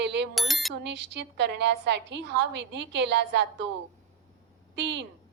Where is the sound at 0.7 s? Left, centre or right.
Right.